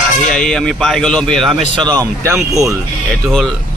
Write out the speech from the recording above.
আহি আহি আমি পাই গ'লো ৰামেশ্বৰম টেম্পল। এইটো হ'ল।